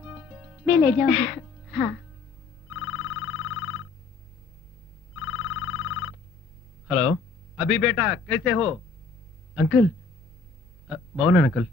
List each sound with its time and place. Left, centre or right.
0.0 s music: right
2.7 s telephone bell ringing: right
5.1 s telephone bell ringing: right
6.9 s a man's voice: centre
10.9 s speech: centre